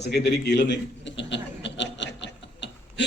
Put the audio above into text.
असं काही त्यांनी केलं नाही.